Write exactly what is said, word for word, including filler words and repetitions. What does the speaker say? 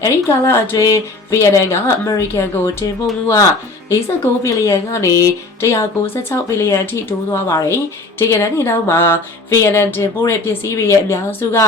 အဲဒီကာလအတွင်း ဗီယက်နမ်ကအမေရိကန်ကိုတင်ပို့မှုကလေးဆယ့်ကိုးဘီလီယံကနေတစ်ရာကိုးဆယ့်ခြောက်ဘီလီယံအထိတိုးသွားပါတယ်။ဒီကနေ့နောက်မှာ ဗီယက်နမ်တင်ပို့တဲ့ပစ္စည်းတွေရဲ့အများစုက